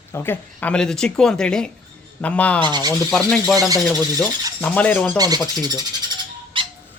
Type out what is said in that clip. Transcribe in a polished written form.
Okay, ಆಮೇಲೆ ಇದು ಚಿಕ್ಕು ಅಂತೇಳಿ ನಮ್ಮ ಒಂದು ಪರ್ಮನೆಂಟ್ ಬರ್ಡ್ ಅಂತ ಹೇಳ್ಬೋದು. ಇದು ನಮ್ಮಲ್ಲೇ ಇರುವಂಥ ಒಂದು ಪಕ್ಷಿ ಇದು.